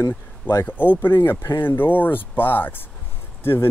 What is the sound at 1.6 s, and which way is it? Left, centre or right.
Speech, left.